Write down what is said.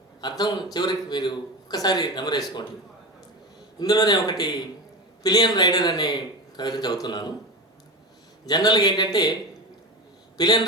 అర్థం చివరికి మీరు ఒక్కసారి నెమరేసుకోండి. ఇందులోనే ఒకటి పిలియన్ రైడర్ అనే కవిత చదువుతున్నాను. జనరల్గా ఏంటంటే పిలియన్.